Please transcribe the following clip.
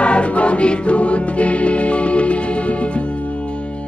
Servo di tutti.